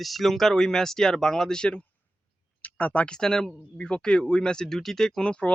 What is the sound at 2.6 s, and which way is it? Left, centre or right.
Speech, left.